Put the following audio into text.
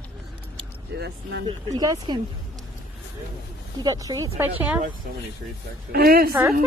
Do this and then You guys can. You got treats by chance? I have so many treats actually. Perfect.